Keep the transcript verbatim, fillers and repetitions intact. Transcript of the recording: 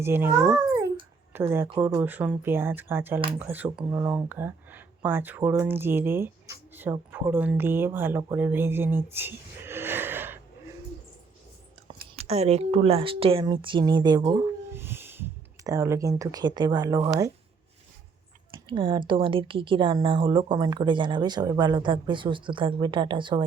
ভেজে নেব। তো দেখো রসুন, পেঁয়াজ, কাঁচা লঙ্কা, শুকনো লঙ্কা, পাঁচ ফোড়ন জিরে সব ফোড়ন দিয়ে ভালো করে ভেজে নিচ্ছি। আর একটু লাস্টে আমি চিনি দেব, তাহলে কিন্তু খেতে ভালো হয়। আর তোমাদের কি কি রান্না হলো কমেন্ট করে জানাবে। সবাই ভালো থাকবে, সুস্থ থাকবে। টাটা সবাই।